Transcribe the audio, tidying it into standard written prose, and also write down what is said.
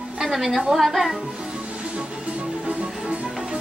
Ano, may nakuha ba?